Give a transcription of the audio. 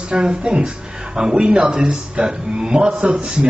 Kind of things. And we notice that most of the